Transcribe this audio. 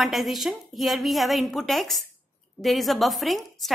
Quantization. Here we have an input X, there is a buffering.